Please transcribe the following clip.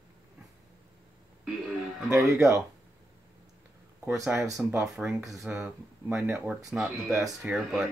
And there you go. Of course, I have some buffering because my network's not the best here, but